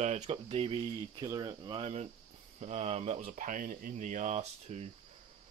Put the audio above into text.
So it's got the DB killer at the moment. That was a pain in the ass to